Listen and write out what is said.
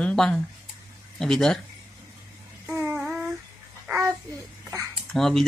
Numpang. Abidar? Abida. Oh, Abidar.